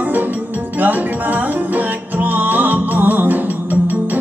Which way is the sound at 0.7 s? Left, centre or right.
Right.